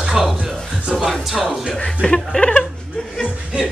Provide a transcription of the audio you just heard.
Colder. Somebody told you.